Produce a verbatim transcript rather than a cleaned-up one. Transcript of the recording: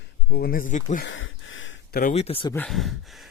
Бо вони звикли травити себе.